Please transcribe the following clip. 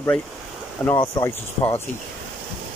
An arthritis party.